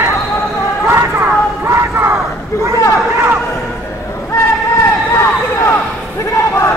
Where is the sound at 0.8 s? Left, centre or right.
Right.